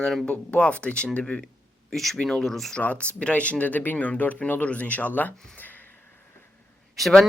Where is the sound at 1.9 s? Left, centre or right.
Centre.